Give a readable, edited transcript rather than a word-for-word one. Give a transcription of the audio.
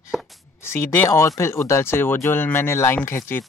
सीधे और फिर उधर से वो जो मैंने लाइन खींची।